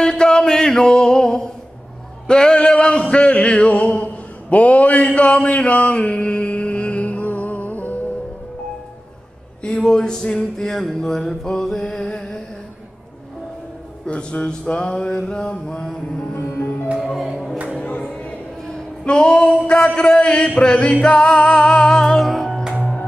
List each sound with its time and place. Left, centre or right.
0.0 s a sound: centre; by 8.0 s left
9.6 s a sound: centre
10.6 s mantra: centre
12.0 s music: centre
14.0 s mantra: centre
16.3 s music: left
17.0 s music: centre
17.7 s music: left
18.7 s speech: centre
22.5 s music: centre